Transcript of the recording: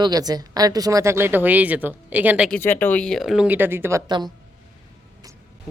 গেছে, আর একটু সময় থাকলে এটা হয়েই যেত। এখানটায় কিছু একটা ওই লুঙ্গিটা দিতে পারতাম।